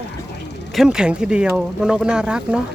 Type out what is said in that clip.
เข้มแข็งทีเดียว น้องๆก็น่ารักเนาะ